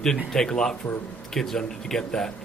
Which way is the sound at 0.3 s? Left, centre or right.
Centre.